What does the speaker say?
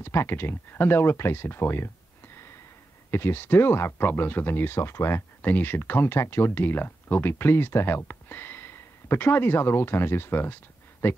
Its packaging, and they'll replace it for you. If you still have problems with the new software, then you should contact your dealer, who'll be pleased to help. But try these other alternatives first. They